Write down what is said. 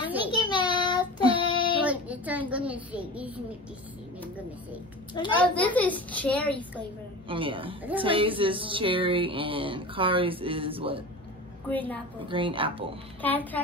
Mickey Mouse. Wait, it's not gonna shake. It's Mickey shake. I'm gonna shake. Oh, this is cherry flavor. Yeah. Tay's is cherry and Kari's is what? Green apple. Green apple. Can I try?